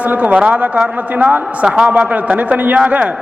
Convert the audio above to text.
வராத காரணத்தினால் சஹாபாக்கள் தனித்தனியாக